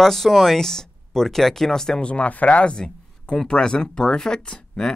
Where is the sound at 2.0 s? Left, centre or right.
Left.